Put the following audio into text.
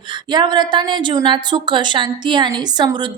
या व्रताने जीवनात सुख, शांती आणि समृद्धी.